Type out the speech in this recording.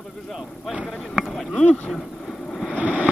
Побежал. Ну,